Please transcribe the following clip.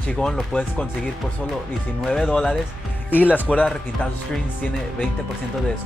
Chigón lo puedes conseguir por solo $19 y la escuela Requintazo Strings tiene 20% de descuento.